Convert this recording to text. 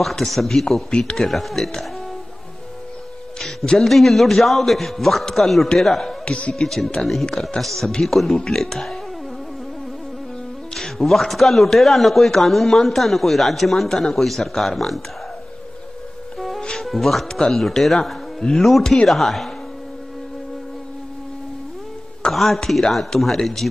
वक्त सभी को पीट के रख देता है। जल्दी ही लुट जाओगे। वक्त का लुटेरा किसी की चिंता नहीं करता, सभी को लूट लेता है। वक्त का लुटेरा न कोई कानून मानता, न कोई राज्य मानता, न कोई सरकार मानता। वक्त का लुटेरा लूट ही रहा है, काट ही रहा है तुम्हारे जीवन।